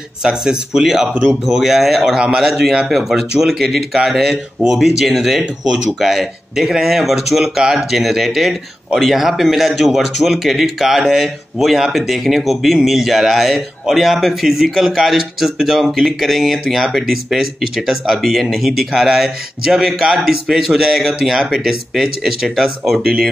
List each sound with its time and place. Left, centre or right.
0.2 s speech: centre
2.1 s speech: centre
2.9 s speech: centre